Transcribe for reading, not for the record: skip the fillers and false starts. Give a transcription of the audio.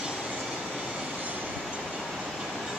(no speech)